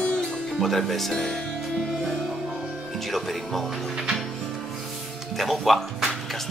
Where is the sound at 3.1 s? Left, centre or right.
Centre.